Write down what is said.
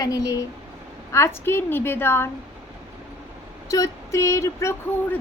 চ্যানেলে আজকের নিবেদন চৈত্রের প্রখর।